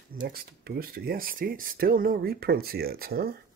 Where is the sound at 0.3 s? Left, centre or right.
Right.